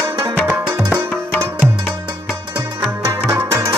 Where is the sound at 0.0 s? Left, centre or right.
Right.